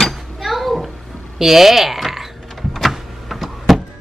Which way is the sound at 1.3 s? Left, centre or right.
Centre.